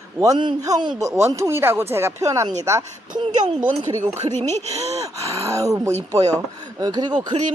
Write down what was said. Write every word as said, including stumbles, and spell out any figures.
원형, 원통이라고 제가 표현합니다. 풍경문, 그리고 그림이 아우 뭐 이뻐요. 어, 그리고 그림.